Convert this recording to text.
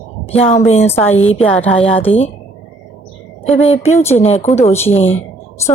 ပြောင်ပင်စာရေးပြထားရသည်။ဖေဖေပြုချင်တဲ့ကုသိုလ်ရှိရင်။